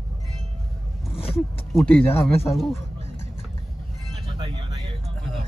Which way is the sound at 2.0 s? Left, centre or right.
Left.